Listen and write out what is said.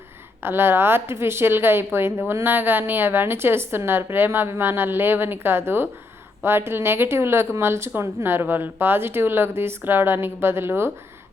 అలా ఆర్టిఫిషియల్గా అయిపోయింది. ఉన్నా కానీ అవి అణిచేస్తున్నారు. ప్రేమాభిమానాలు లేవని కాదు, వాటిని నెగటివ్లోకి మలుచుకుంటున్నారు వాళ్ళు. పాజిటివ్లోకి తీసుకురావడానికి బదులు.